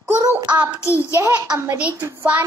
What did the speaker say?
गुरु आपकी यह अमृत वाणी।